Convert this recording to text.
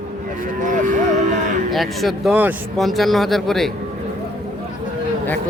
110, 55,000 করে। এক।